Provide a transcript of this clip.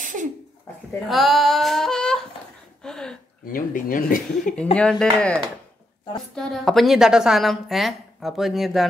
ഇഞ്ഞുണ്ട് ഇഞ്ഞുണ്ട് ഇഞ്ഞുണ്ട്. അപ്പൊ ഇനി ഇതാട്ടോ സാധനം. അപ്പൊ ഇനി ഇതാണ്.